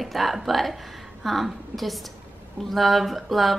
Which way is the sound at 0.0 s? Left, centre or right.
Centre.